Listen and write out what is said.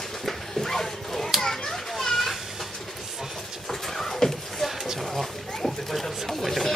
じゃあ3枚。